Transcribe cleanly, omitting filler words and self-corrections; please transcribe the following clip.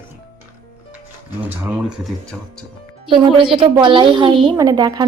ঝালমুড়ি খেতে ইচ্ছা করছে। তোমাদেরকে তো বলাই হয়নি, মানে দেখানো।